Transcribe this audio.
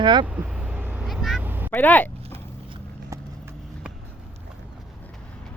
ครับ ไปได้